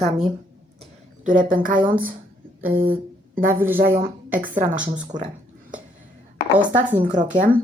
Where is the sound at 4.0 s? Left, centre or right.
Right.